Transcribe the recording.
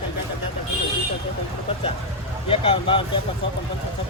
43, 43, 44, 50, 51, 52, 53, 54, 55, 56.